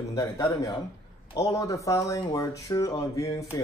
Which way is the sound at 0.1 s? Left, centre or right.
Centre.